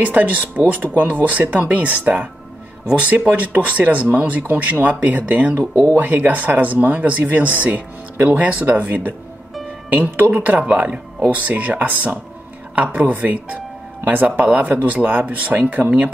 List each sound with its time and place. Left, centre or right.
0.0 s speech: right
9.8 s speech: right